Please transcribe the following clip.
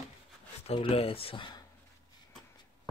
Вставляется.